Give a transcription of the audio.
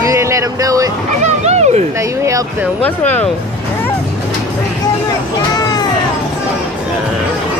You didn't let him do it? I don't do it. No, you helped him. What's wrong?